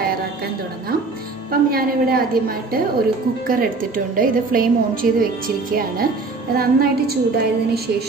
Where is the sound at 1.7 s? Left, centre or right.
Right.